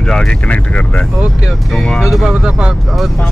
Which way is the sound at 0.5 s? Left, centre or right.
Left.